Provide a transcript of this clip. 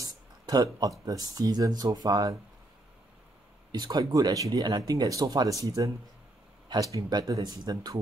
Third of the season so far is quite good actually, and I think that so far the season has been better than season 2.